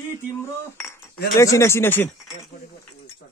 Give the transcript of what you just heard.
तिम्रो। एकछिन एकछिन एकछिन।